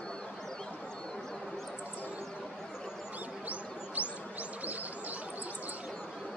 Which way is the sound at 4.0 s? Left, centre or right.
Right.